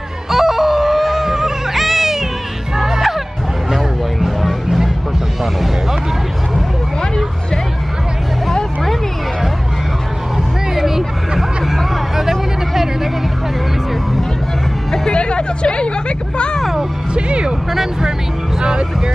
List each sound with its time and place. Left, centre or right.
0.3 s music: centre
3.7 s a sound: centre
5.4 s music: centre
10.7 s hubbub: centre
15.1 s a sound: left
17.1 s music: right
18.6 s music: centre